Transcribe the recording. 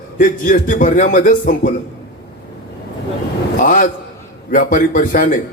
हे जीएसटी भरण्यामध्येच संपलं. आज व्यापारी परेशान आहे.